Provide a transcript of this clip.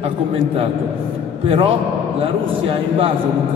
Ha commentato: però la Russia ha invaso l'Ucraina.